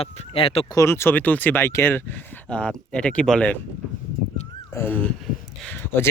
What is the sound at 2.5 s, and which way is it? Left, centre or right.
Speech, centre.